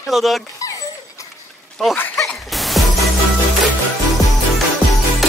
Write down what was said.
Hello, dog. Oh.